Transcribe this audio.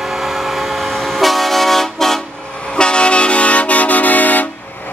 (no speech)